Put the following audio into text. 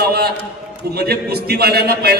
म्हणजे कुस्तीवाल्यांना पहिला.